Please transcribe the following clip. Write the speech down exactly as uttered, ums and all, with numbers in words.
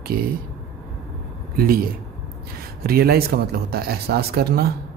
के लिए। रियलाइज़ का मतलब होता है एहसास करना।